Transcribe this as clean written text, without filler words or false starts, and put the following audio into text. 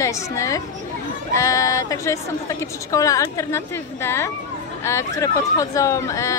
Leśnych. Także są to takie przedszkola alternatywne, które podchodzą